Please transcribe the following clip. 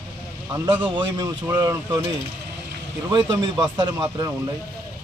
అందులోకి పోయి మేము చూడడంతో 29 బస్తాలు మాత్రమే ఉన్నాయి.